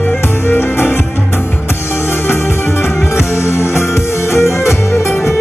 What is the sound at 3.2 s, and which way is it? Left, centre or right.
Music, left.